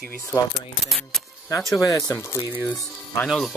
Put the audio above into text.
GB slots or anything. Not sure if it has some previews. I know the